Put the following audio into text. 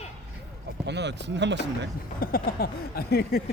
아, 바나나 존나 맛있네. 아니.